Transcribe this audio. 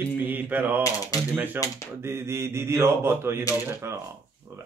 Però Dimension di Robot, voglio dire, però vabbè.